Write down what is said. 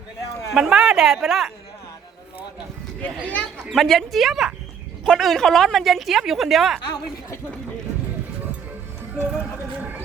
มันบ้าแดดไปละ มันเย็นเจี๊ยบอ่ะ คนอื่นเขาร้อนมันเย็นเจี๊ยบอยู่คนเดียวอ่ะ อ้าวไม่มีใครช่วยพี่มี